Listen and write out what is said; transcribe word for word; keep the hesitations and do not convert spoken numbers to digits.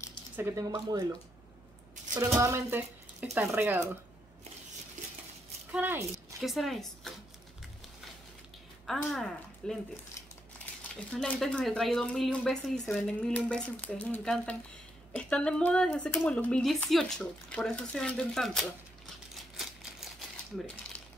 Sé que tengo más modelos. Pero nuevamente están regados. Caray, ¿qué será esto? Ah, lentes. Estos lentes los he traído mil y un veces y se venden mil y un veces. A ustedes les encantan. Están de moda desde hace como el dos mil dieciocho. Por eso se venden tanto. Miren.